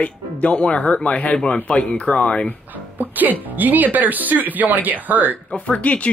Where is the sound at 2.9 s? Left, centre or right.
Right.